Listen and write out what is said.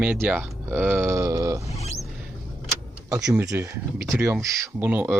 Medya akümüzü bitiriyormuş. Bunu